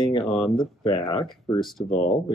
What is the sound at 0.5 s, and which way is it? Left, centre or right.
Speech, centre.